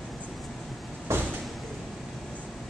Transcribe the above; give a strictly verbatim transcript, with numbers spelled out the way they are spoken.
(no speech)